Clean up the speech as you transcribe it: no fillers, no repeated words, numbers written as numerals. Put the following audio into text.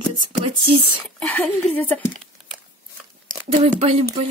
Придется платить. Не придется. Давай, палим, палим.